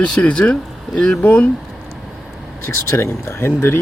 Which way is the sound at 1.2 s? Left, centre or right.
Left.